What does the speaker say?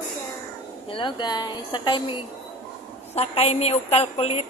Hello guys, sakay mi og calculate.